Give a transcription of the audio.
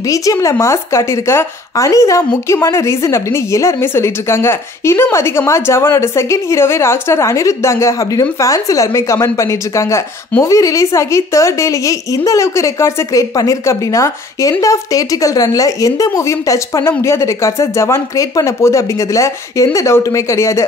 பிஜிஎம்ல mask காட்டியிருக்க அனி தான் முக்கியமான ரீசன் அப்படின்னு எல்லாருமே சொல்லிட்டு இருக்காங்க. இன்னும் அதிகமா ஜவானோட செகண்ட் ஹீரோவே ராக் ஸ்டார் அனிருத் தாங்க அப்படின்னு ஃபேன்ஸ் எல்லாருமே கமெண்ட் பண்ணிட்டு இருக்காங்க. மூவி ரிலீஸ் ஆகி தேர்ட் டேலயே இந்த அளவுக்கு ரெக்கார்ட்ஸை கிரியேட் பண்ணிருக்கு அப்படின்னா end of theatrical ரன்ல எந்த மூவியும் டச் பண்ண முடியாத ரெக்கார்ட்ஸை ஜவான் கிரியேட் பண்ண போகுது அப்படிங்கிறதுல எந்த டவுட்டுமே கிடையாது.